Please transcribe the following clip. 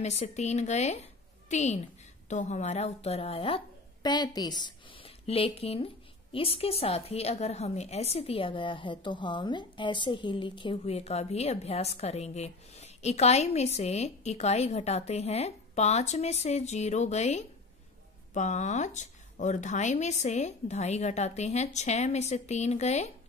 में से 3 गए 3, तो हमारा उत्तर आया 35। लेकिन इसके साथ ही अगर हमें ऐसे दिया गया है तो हम ऐसे ही लिखे हुए का भी अभ्यास करेंगे। इकाई में से इकाई घटाते हैं, 5 में से 0 गए 5, और ढाई में से ढाई घटाते हैं, 6 में से 3 गए।